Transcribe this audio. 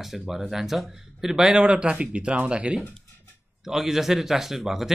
Translate भएर जान्छ। फेरि बाहिरबाट ट्राफिक भित्र आउँदाखेरि त्यो अघि जसरी ट्रान्सलेट भएको थियो।